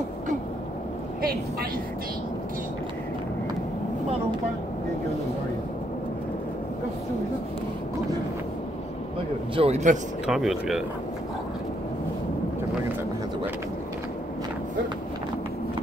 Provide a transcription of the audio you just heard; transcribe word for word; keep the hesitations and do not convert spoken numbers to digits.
Go. Hey, my stinky. Come on, Omar. You ain't gonna lose, are you? Go, Joey, look. Go get it. Look at it. Joey, that's... Tommy wants to get it. Okay, look inside. My hands are wet. Look.